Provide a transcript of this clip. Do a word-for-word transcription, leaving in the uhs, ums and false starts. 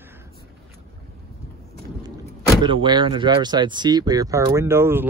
A bit of wear on the driver's side seat, but your power windows,